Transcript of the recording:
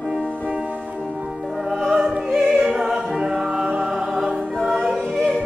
Так иногда.